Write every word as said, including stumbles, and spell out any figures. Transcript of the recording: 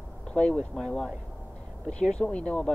Play with my life. But here's what we know about